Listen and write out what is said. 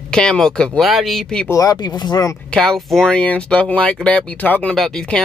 Camo, because a lot of these people, a lot of people from California and stuff like that be talking about these